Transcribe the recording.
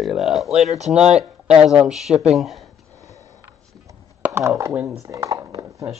Figure that out later tonight as I'm shipping out Wednesday. I'm going to finish.